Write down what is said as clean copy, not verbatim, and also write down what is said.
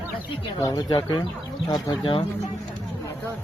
Добре, дякую. Гарного дня.